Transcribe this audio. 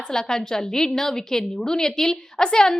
लाखांच्या लीडनं विखे निवडून येतील असे.